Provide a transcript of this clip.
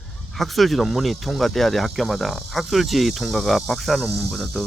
학술지 논문이 통과돼야 돼, 학교마다. 학술지 통과가 박사 논문보다 더.